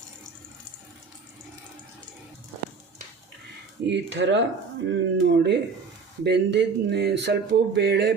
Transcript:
ಈ ಥರ ನೋಡಿ ಬೆಂದಿದ್ದು ಸ್ವಲ್ಪ ಬೇಳೆ.